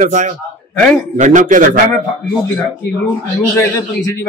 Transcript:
दर्शाया? है? घटना क्या दर्शाया? में लूट दिखा कि लूट रहे थे।